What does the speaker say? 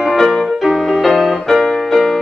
(no speech)